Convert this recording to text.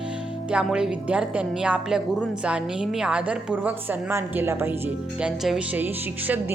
त्यामुळे विद्यार्थ्यांनी आपल्या गुरूंचा नेहमी आदरपूर्वक सन्मान केला पाहिजे. त्यांच्याविषयी शिक्षक.